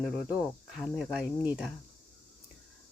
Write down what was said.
감회가 입니다.